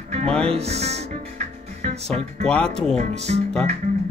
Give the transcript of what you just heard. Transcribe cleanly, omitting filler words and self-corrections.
Mas são 4 ohms, tá?